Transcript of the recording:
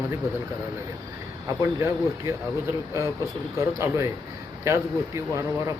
बदल करावा लागेल. आपण ज्या गोष्टी अगोदर पासून करत आलो आहे, त्याच गोष्टी वारंवार.